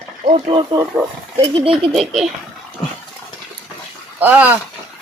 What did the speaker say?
ওঠ ওঠ ওঠ ওঠ। দেখি দেখি দেখি। আহ।